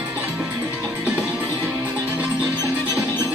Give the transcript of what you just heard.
(no speech)